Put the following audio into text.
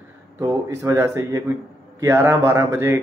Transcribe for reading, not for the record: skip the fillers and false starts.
तो इस वजह से ये कोई 11-12 बजे।